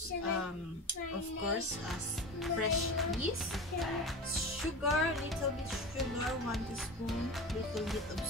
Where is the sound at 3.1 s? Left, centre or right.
Centre.